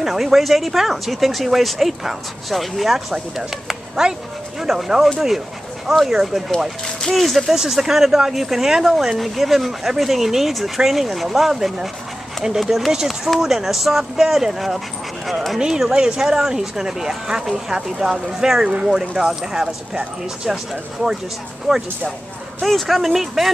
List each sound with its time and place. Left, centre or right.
0.0 s speech: centre
7.0 s speech: centre
7.5 s speech: centre
15.6 s speech: centre
21.7 s speech: centre